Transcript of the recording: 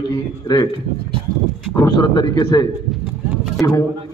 की रेड खूबसूरत तरीके से हूं।